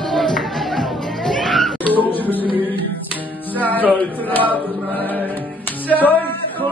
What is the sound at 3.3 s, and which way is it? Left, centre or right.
Music, left.